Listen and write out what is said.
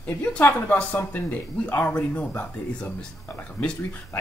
If you're talking about something that we already know about that is like a mystery,